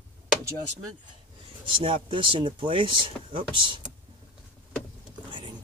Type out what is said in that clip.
Adjustment. Snap this into place. Oops. I didn't.